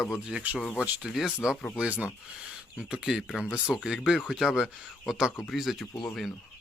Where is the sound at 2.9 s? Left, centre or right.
Centre.